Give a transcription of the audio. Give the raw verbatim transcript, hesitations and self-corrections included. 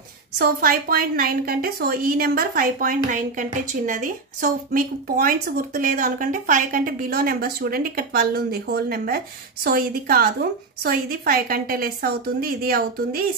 So five point nine కంటే, so ఈ number five point nine కంటే చిన్నది. సో మీకు పాయింట్స్ గుర్తులేదు అనుకుంటే ఫైవ్ కంటే బిలో నెంబర్స్ చూడండి. ఇక్కడ ట్వెల్వ్ ఉంది whole number. So ఇది కాదు. సో ఇది ఫైవ్ కంటే లెస్ అవుతుంది, ఇది అవుతుంది.